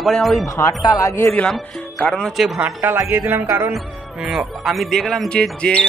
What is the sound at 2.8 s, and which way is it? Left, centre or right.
Speech, right.